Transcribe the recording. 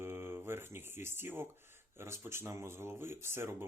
Верхніх кістівок. Розпочинаємо з голови. Все робимо.